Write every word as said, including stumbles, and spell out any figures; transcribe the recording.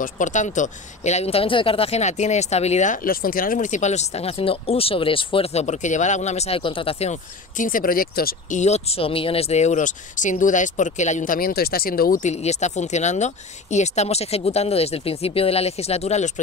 Por tanto, el Ayuntamiento de Cartagena tiene estabilidad, los funcionarios municipales están haciendo un sobreesfuerzo porque llevar a una mesa de contratación quince proyectos y ocho millones de euros sin duda es porque el Ayuntamiento está siendo útil y está funcionando, y estamos ejecutando desde el principio de la legislatura los proyectos.